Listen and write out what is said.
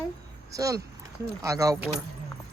चल आगाव पोर.